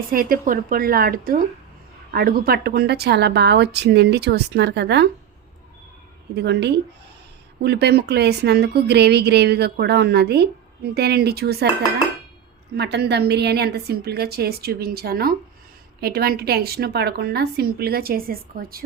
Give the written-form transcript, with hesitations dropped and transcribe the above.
Rice అయితే పొడి పొడిలాడుతూ అడుగు పట్టకుండా చాలా బాగా వచ్చిందండి. చూస్తున్నారు కదా, ఇదిగోండి ఉల్లిపాయ ముక్కలు వేసినందుకు గ్రేవీగా కూడా ఉన్నది. ఇంతేనండి, చూసారు కదా మటన్ దమ్ బిర్యానీ ఎంత సింపుల్గా చేసి చూపించాను. ఎటువంటి టెన్షన్ పడకుండా సింపుల్గా చేసేసుకోవచ్చు.